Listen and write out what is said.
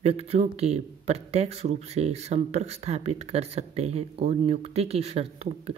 व्यक्तियों के प्रत्यक्ष रूप से संपर्क स्थापित कर सकते हैं और नियुक्ति की शर्तों।